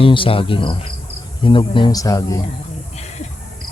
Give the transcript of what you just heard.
Yung saging oh. Hinog na yung saging.